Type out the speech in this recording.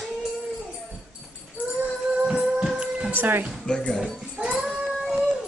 I'm sorry. I got it.